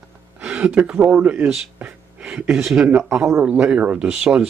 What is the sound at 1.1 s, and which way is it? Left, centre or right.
Speech, centre.